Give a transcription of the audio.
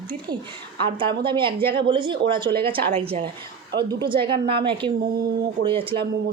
নেই। আর তার মধ্যে আমি এক জায়গায় বলেছি, ওরা চলে গেছে আর এক জায়গায়। আবার দুটো জায়গার নাম একই, মোমো মোমো করে যাচ্ছিলাম, মোমো।